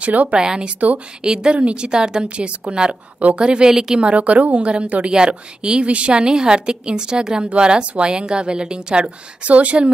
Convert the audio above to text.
లో ప్రయాణిస్తూ ఇద్దరు నిశ్చితార్థం చేసుకున్నారు. ఒకరి వేలికి మరొకరు ఉంగరం తొడిగారు. ఈ విషయాన్ని హర్తిక్ ఇన్స్టాగ్రామ్ ద్వారా స్వయంగా వెల్లడించాడు. సోషల్